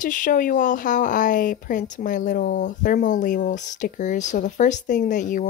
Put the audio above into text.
To show you all how I print my little thermolabel stickers. So the first thing that you